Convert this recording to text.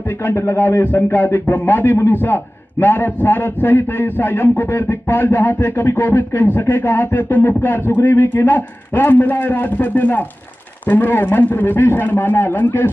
कंठ लगावे सनकादिक ब्रह्मादि मुनीसा, नारद सारद सहित ऐसा, यम कुबेर दिक्पाल जहां थे, कभी कोविद कहीं सके कहां थे। तुम उपकार सुग्रीवी कीना, राम मिलाए राजपद दीना। तुमरो मंत्र विभीषण माना, लंकेश।